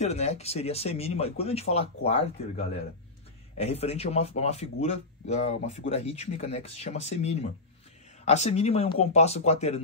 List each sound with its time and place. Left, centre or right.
0.0 s speech: left